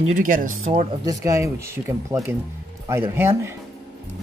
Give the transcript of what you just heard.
You do get a sword of this guy, which you can plug in either hand.